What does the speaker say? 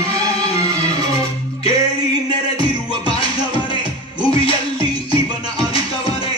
ಕೇಳಿ ನೆರೆದಿರುವ ಬಾಂಧವರೇ, ಭುವಿಯಲ್ಲಿ ಇವನ ಅರಿತವರೇ.